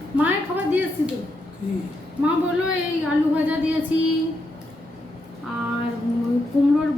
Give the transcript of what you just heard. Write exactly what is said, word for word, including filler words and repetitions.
মায়ের খাবার দিয়ে এসছি তো। মা বললো এই আলু ভাজা দিয়েছি আর কুমড়োর।